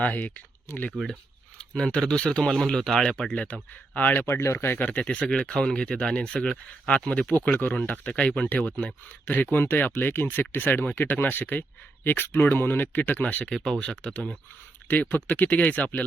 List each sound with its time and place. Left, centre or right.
0.0 s speech: left
1.5 s speech: centre; by 4.9 s left
4.9 s speech: centre